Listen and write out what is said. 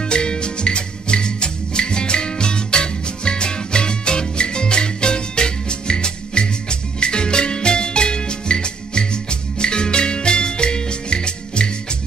(no speech)